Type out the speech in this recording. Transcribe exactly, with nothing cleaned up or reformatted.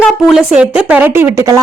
பூல சேர்த்து பெரட்டி விட்டுக்கலாம்.